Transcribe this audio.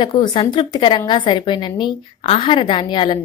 సంతృప్తికరంగా సరిపోయినన్ని ఆహార ధాన్యాలను.